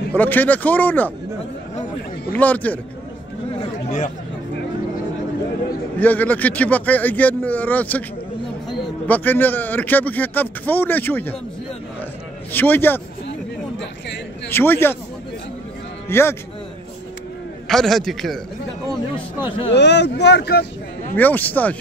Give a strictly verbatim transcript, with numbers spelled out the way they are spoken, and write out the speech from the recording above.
راه كاينه كورونا. الله يرضي عليك. ياك لا كنتي باقي عيان راسك، باقي ركابك يقفقفوا ولا شوية؟ شوية شوية ياك. بحال هذيك مية وستاش.